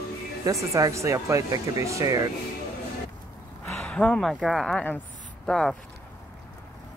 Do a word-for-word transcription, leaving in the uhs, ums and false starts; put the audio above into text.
This is actually a plate that could be shared. Oh my God, I am stuffed.